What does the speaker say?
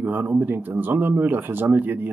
Gehören unbedingt in Sondermüll, dafür sammelt ihr die.